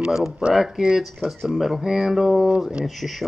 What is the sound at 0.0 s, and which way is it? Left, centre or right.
Speech, centre.